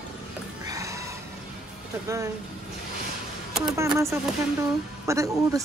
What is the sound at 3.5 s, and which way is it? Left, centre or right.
A woman's voice, centre.